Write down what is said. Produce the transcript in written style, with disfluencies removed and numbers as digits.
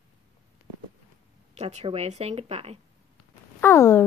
That's her way of saying goodbye. All